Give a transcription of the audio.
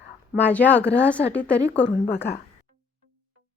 माझ्या आग्रहासाठी तरी करून बघा.